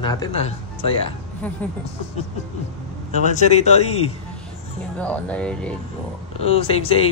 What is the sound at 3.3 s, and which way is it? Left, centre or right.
Speech, centre.